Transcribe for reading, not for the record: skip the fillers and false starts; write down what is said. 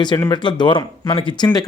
సెంటీమీటర్ల దూరం మనకి ఇచ్చింది.